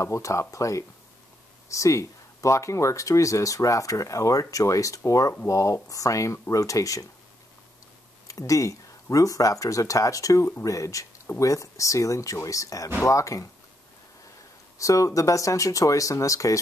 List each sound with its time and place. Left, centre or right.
0.0 s speech: left
8.3 s speech: left
14.8 s speech: left